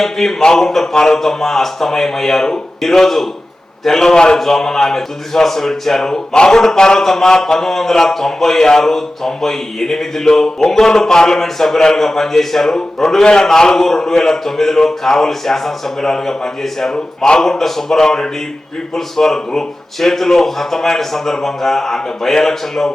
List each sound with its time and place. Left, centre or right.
0.0 s speech: centre
4.1 s speech: left
4.4 s speech: centre
6.3 s speech: left; by 22.9 s centre